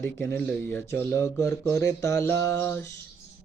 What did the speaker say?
কেনে লইয়া চলো ঘর করে তালাশ।